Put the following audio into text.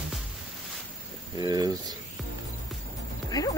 Is I don't